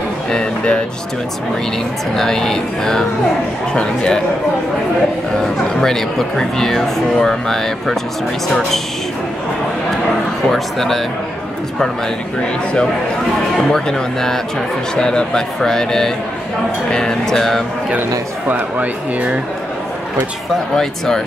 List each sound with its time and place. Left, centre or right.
0.3 s speech: centre
2.1 s speech: centre
5.4 s speech: centre
10.5 s speech: centre
13.6 s speech: centre
20.7 s speech: centre